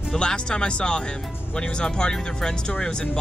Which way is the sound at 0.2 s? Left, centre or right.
Left.